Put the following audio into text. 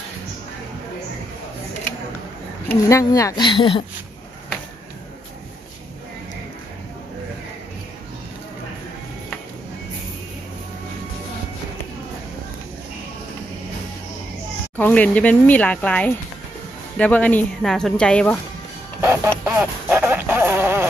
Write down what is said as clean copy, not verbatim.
อันนี้นางเงือก ของเล่นจะเป็นมีหลากหลาย เดี๋ยวเบิ่งอันนี้น่าสนใจบ่